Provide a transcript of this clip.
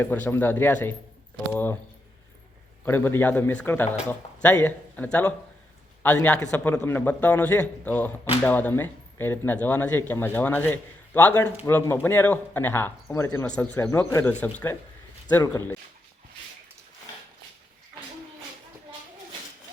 એક વર્ષ અમદાવાદ રહ્યા છે, તો ઘણી બધી યાદો મિસ કરતા હતા, તો જઈએ. અને ચાલો, આજની આખી સફર તમને બતાવવાનો છે. તો અમદાવાદ અમે કઈ રીતના જવાના છે, કેમાં જવાના છે, તો આગળ બ્લોગમાં બન્યા રહો. અને હા, અમારી ચેનલ સબસ્ક્રાઈબ ન કરે તો સબસ્ક્રાઈબ જરૂર કરી લેજો.